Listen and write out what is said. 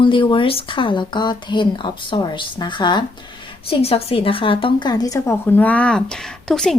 Reverse ค่ะ แล้วก็ Ten of Swords นะคะ สิ่งศักดิ์สิทธิ์นะคะ ต้องการที่จะบอกคุณว่าทุกสิ่ง